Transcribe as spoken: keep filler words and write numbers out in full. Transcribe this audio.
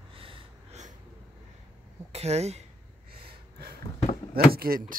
Okay. Let's get into